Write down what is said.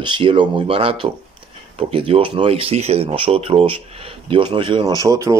Cielo muy barato, porque Dios no exige de nosotros, Dios no exige de nosotros.